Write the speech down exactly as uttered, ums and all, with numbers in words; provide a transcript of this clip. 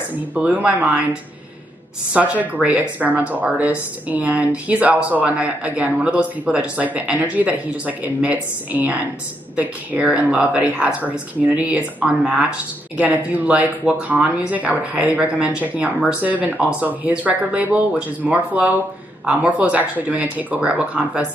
And he blew my mind. Such a great experimental artist. And he's also, again, one of those people that just like the energy that he just like emits and the care and love that he has for his community is unmatched. Again, if you like Wakaan music, I would highly recommend checking out Mersive and also his record label, which is Morflo. Uh, Morflo is actually doing a takeover at Wakan Fest.